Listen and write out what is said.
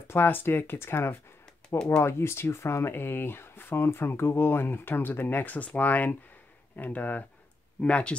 Plastic. It's kind of what we're all used to from a phone from Google in terms of the Nexus line, and matches.